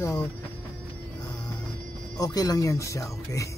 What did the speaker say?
So, okay lang yan siya, okay?